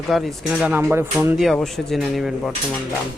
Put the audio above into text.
স্ক্রিনে দেওয়া নাম্বারে ফোন দিয়ে অবশ্যই জেনে নেবেন বর্তমান দাম।